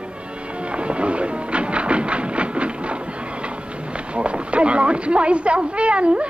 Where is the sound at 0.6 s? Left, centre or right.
Right.